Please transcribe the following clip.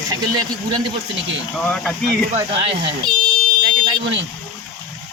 Cycle লইয়া কি ঘুরান দিয়ে পড়ছে নাকি? কাটি। হায় হায়, যাইতে পারবো নি।